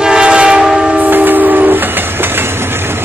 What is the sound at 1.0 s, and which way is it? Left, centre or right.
Train, right.